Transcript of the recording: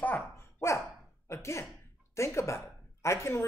File? Well, again, think about it. I can